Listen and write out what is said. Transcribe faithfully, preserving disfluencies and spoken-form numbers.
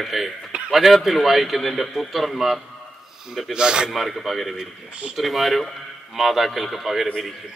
വചനത്തിൽ വായിക്കുന്നതിന്റെ പുത്രന്മാർ നിന്റെ പിതാക്കന്മാർക്ക് പകരമിരിക്കും, പുത്രിമാരോ മാതാക്കൾക്ക് പകരമിരിക്കും.